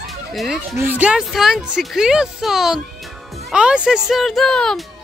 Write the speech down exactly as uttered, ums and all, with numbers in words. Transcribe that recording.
Üç. Rüzgar sen çıkıyorsun. Aa, şaşırdım.